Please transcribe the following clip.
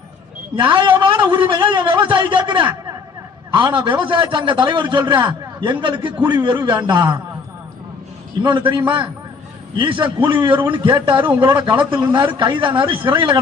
நியாயமான உரிமையை என் விவசாயி கேட்கிறேன். ஆனா விவசாய சங்க தலைவர் சொல்றேன், எங்களுக்கு கூலி உயர்வு வேண்டாம். இன்னொன்னு தெரியுமா, ஈசன் கூலி உயர்வுன்னு கேட்டாரு, உங்களோட களத்தில் நின்னாரு, கைதானாரு, சிறையில.